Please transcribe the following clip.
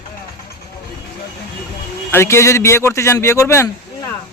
আর কেউ যদি বিয়ে করতে চান, বিয়ে করবেন? না।